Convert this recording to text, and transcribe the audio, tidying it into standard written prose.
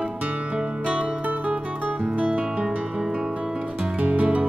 (no speech)